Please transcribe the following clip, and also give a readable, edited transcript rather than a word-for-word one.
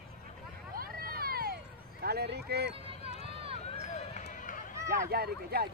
Dale, Enrique. Ya, ya, Enrique, ya.